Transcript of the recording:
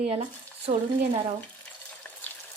याला सोडून घेणार आहोत.